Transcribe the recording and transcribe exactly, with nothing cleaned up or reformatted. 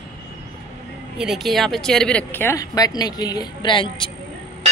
ये देखिए यहाँ पे चेयर भी रखे हैं बैठने के लिए, ब्रांच।